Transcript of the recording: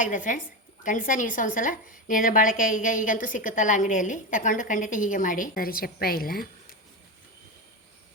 ಆಗಿದೆ ಫ್ರೆಂಡ್ಸ್. ಖಂಡಿತ ನೀವು ಸಹ ಒಂದ್ಸಲ ನೇಂದ್ರ ಬಾಳೆಕಾಯಿ ಈಗಂತೂ ಸಿಕ್ಕುತ್ತಲ್ಲ ಅಂಗಡಿಯಲ್ಲಿ, ತಗೊಂಡು ಖಂಡಿತ ಹೀಗೆ ಮಾಡಿ. ಸರಿ, ಚಪ್ಪೆ ಇಲ್ಲ.